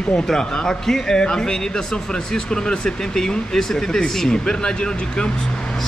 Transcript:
Encontrar. Tá? Aqui é aqui. Avenida São Francisco, número 71 e 75. 75. Bernardino de Campos,